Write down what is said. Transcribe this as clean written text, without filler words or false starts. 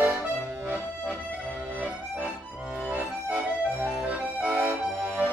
(no speech)